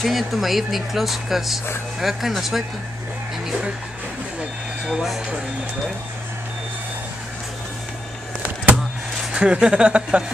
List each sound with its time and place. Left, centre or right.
0.0 s speech: centre
4.8 s speech: centre
9.3 s speech: centre